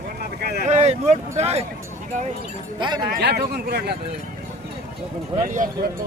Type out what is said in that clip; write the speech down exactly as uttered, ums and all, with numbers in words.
Note कुठं आहे? या टोकन कुराडला.